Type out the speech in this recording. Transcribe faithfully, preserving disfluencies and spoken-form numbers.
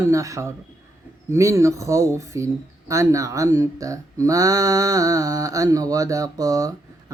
নাহর মিন খাউফিন আনআমতা মাআন গাদাকা।